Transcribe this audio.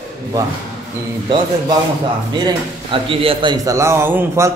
Va. Y entonces vamos a, miren, aquí ya está instalado, aún falta.